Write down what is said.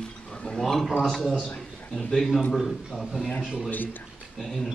A long process and a big number financially, and